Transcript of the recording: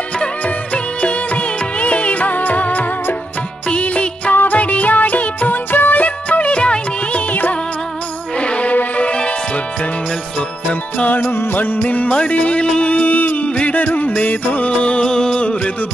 തുമ്പി നീ വാ, പീലിക്കാവടിയാടി പൂഞ്ചോലക്കുളിരായി നീ വാ. സ്വർഗങ്ങൾ സ്വപ്നം കാണും മണ്ണിൻ മടിയിൽ വിടരുന്നേതോ.